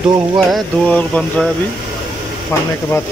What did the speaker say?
दो हुआ है, दो और बन रहा है अभी, बनने के बाद।